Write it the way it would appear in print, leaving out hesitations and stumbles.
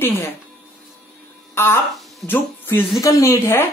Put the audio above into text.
है। आप जो फिजिकल नीड है।